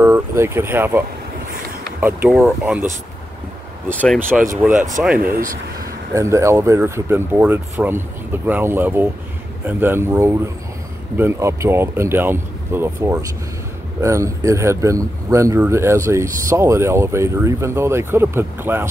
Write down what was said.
They could have a door on the same size as where that sign is, and the elevator could have been boarded from the ground level and then rode been up to all and down to the floors. And it had been rendered as a solid elevator, even though they could have put glass.